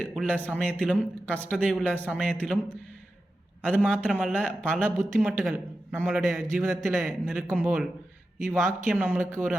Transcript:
ഉള്ള സമയത്തിലും കഷ്ടതയുള്ള സമയത്തിലും, അത് മാത്രമല്ല പല ബുദ്ധിമുട്ടുകൾ നമ്മളുടെ ജീവിതത്തിൽ നിൽക്കുമ്പോൾ ഈ വാക്യം നമ്മൾക്ക് ഒരു.